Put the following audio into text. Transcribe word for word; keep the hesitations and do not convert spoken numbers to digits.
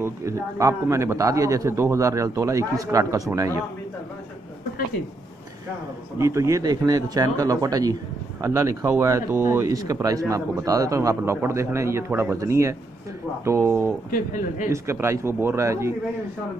आपको मैंने बता दिया, जैसे दो हज़ार रियाल तोला, इक्कीस कराट का सोना है ये जी। तो ये देख लें, एक चैन का लॉकेट है जी, अल्लाह लिखा हुआ है। तो इसके प्राइस मैं आपको बता देता हूँ। आप लॉकेट देख लें, ये थोड़ा वजनी है, तो इसके प्राइस वो बोल रहा है जी।